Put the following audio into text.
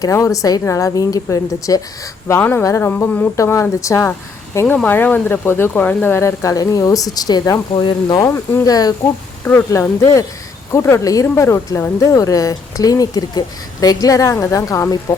ஒரு சைடு நல்லா வீங்கி போயிருந்துச்சு. வானம் வேறு ரொம்ப மூட்டமாக இருந்துச்சா, எங்கே மழை வந்துட போது, குழந்த வேறு இருக்காளேன்னு யோசிச்சுட்டே தான் போயிருந்தோம். இங்கே கூட்ரோட்டில் இரும்ப ரோட்டில் வந்து ஒரு கிளினிக் இருக்குது. ரெகுலராக அங்கே தான் காமிப்போம்.